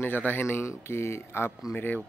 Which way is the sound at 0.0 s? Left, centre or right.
Left.